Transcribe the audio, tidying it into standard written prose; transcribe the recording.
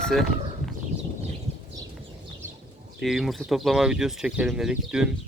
Bir yumurta toplama videosu çekelim dedik. Dün